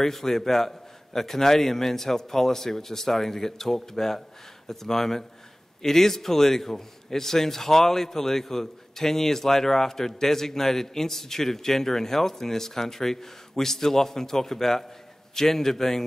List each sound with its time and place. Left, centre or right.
0.0 s a man's voice: centre